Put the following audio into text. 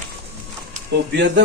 Xo'p, bu yerda.